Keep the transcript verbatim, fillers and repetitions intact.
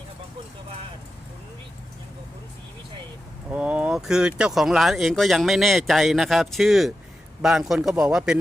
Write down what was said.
ครับบางคนก็ว่าขุนวิยังก็ขุนศรีวิชัย อ๋อ คือเจ้าของร้านเองก็ยังไม่แน่ใจนะครับ ชื่อบางคนก็บอกว่าเป็น